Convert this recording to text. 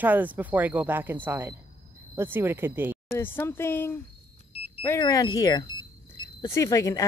Try this before I go back inside. Let's see what it could be. There's something right around here. Let's see if I can